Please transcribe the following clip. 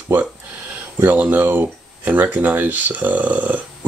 What we all know and recognize.